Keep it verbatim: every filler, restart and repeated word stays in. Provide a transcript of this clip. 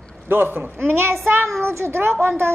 Dostuňyz. У меня самый лучший друг, он тоже.